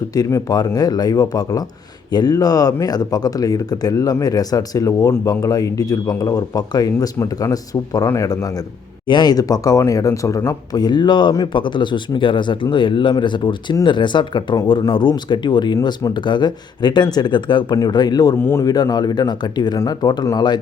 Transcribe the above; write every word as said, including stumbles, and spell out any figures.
சுற்றிலுமே பாருங்கள், லைவாக பார்க்கலாம். எல்லாமே அது பக்கத்தில் இருக்கிறது எல்லாமே ரெசார்ட்ஸ், இல்லை ஓன் பங்களா, இண்டிவிஜுவல் பங்களா, ஒரு பக்கா இன்வெஸ்ட்மெண்ட்டுக்கான சூப்பரான இடம் தாங்க இது. ஏன் இது பக்காவான இடம்னு சொல்கிறேன்னா, இப்போ எல்லாமே பக்கத்தில் சுஸ்மிகா ரெசார்ட்லேருந்து எல்லாமே ரெசார்ட். ஒரு சின்ன ரெசார்ட் கட்டுறோம், ஒரு நான் ரூம்ஸ் கட்டி ஒரு இன்வெஸ்ட்மெண்ட்டுக்காக ரிட்டர்ன்ஸ் எடுக்கிறதுக்காக பண்ணி விட்றேன். இல்லை ஒரு மூணு வீடாக நாலு வீடாக நான் கட்டி விடுறேன்னா டோட்டல் நாலாயிரத்தி.